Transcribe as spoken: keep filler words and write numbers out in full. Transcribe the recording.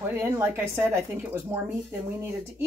Put in, like I said, I think it was more meat than we needed to eat.